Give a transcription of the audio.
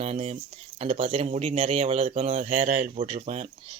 நான் அந்த பார்த்தீங்கன்னா முடி நிறைய வளர்க்கணும் ஹேர் ஆயில் போட்டிருப்பேன்.